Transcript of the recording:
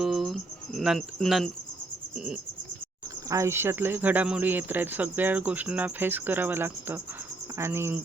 आयुष्यातले घडामोडी येत राहत, सगळ्या गोष्टींना फेस करावं लागतं आणि.